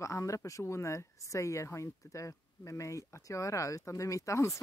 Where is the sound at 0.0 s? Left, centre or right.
Left.